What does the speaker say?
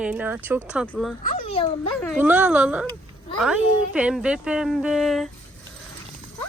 Leyla çok tatlı. Almayalım ben. Bunu alalım. Ay pembe pembe.